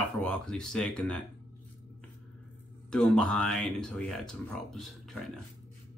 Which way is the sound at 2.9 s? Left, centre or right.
Centre.